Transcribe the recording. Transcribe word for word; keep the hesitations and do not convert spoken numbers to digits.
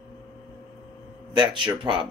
That's your problem.